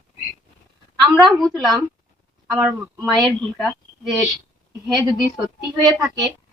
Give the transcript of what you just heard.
আমরা বুঝলাম আমার মায়ের ভুলটা, যে হ্যাঁ যদি সত্যি হয়ে থাকে।